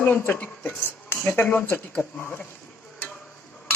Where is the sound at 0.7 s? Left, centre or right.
Left.